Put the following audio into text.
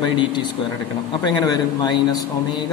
By dt square എടുക്കണം. അപ്പോൾ എങ്ങനെ വരും? Minus omega.